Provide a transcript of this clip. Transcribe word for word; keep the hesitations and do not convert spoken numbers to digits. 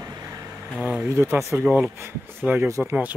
Video tasvirga olib sizlarga uzatmoqchi.